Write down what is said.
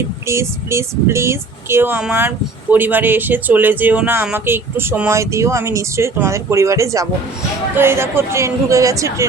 Please please please কেউ আমার পরিবারে এসে চলে যেও না, আমাকে একটু সময় দিও, আমি নিশ্চয়ই তোমাদের পরিবারে যাব। তো এই দেখো ট্রেন ঢুকে গেছে। ট্রেন।